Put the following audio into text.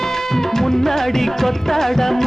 முன்னாடி கொத்தாட.